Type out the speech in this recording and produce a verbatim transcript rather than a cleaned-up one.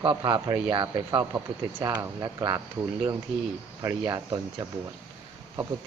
ก็พาภริยาไปเฝ้าพระพุทธเจ้าและกราบทูลเรื่องที่ภริยาตนจะบวช พระพุทธ